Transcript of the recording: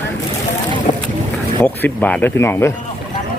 60 บาทเด้อพี่น้องเด้อ